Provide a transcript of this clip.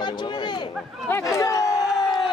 Ecco!